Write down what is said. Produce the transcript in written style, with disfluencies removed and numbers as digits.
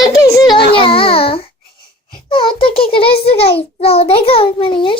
어떻게 그러냐? 어떻게 그럴 수가 있어? 내가 얼마나 열심히.